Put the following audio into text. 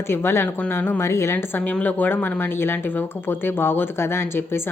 ఇవ్వాలి అనుకున్నాను. మరి ఇలాంటి సమయంలో కూడా మనం ఇలాంటివి ఇవ్వకపోతే బాగోదు కదా అని చెప్పేసి.